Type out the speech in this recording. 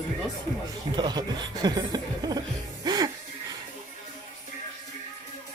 Видос снимаешь? Да.